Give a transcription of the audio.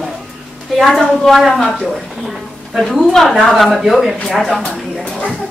ဘုရားကျောင်းသွားရမှပျော်တယ်။ဘယ်သူမှလာပါမပြောခင်ဘုရားကျောင်းမှာနေတယ်။